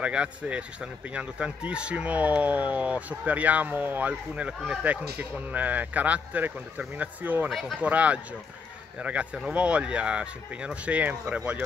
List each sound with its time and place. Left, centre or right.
0.0 s speech: centre
7.4 s speech: centre
7.8 s speech: centre